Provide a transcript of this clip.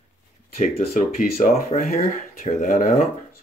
Take this little piece off right here, tear that out.